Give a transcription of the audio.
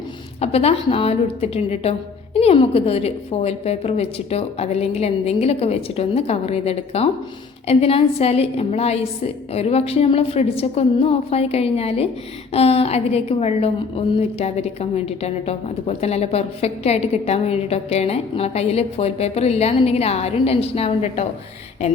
അപ്പോൾ ഇതാ നാലും എടുത്തിട്ടുണ്ട് കേട്ടോ. ഇനി നമുക്കിതൊരു ഫോയിൽ പേപ്പർ വെച്ചിട്ടോ അതല്ലെങ്കിൽ എന്തെങ്കിലുമൊക്കെ വെച്ചിട്ടോ ഒന്ന് കവർ ചെയ്തെടുക്കാം. എന്തിനാണെന്ന് വെച്ചാൽ നമ്മൾ ഐസ് ഒരു പക്ഷേ നമ്മൾ ഫ്രിഡ്ജൊക്കെ ഒന്ന് ഓഫായി കഴിഞ്ഞാൽ അതിലേക്ക് വെള്ളം ഒന്നും ഇറ്റാതിരിക്കാൻ വേണ്ടിയിട്ടാണ് കേട്ടോ. അതുപോലെ തന്നെ നല്ല പെർഫെക്റ്റ് ആയിട്ട് കിട്ടാൻ വേണ്ടിയിട്ടൊക്കെയാണ്. നിങ്ങളെ കയ്യിൽ ഫോയിൽ പേപ്പർ ഇല്ലയെന്നുണ്ടെങ്കിൽ ആരും ടെൻഷൻ ആവണ്ട കേട്ടോ.